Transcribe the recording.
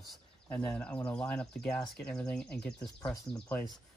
And then I'm gonna line up the gasket and everything and get this pressed into place.